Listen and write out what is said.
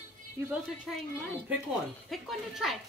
You both are trying one. Well, pick one. Pick one to try.